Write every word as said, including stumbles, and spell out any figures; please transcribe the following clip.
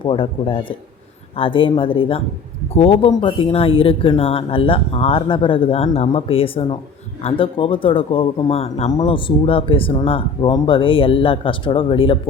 போடக்கூடாது. அதே மாதிரி தான் கோபம் பார்த்திங்கன்னா இருக்குன்னா நல்லா ஆறின பிறகு தான் நம்ம பேசணும். அந்த கோபத்தோட கோபமாக நம்மளும் சூடாக பேசணுன்னா ரொம்பவே எல்லா கஷ்டமும் வெளியில் போ.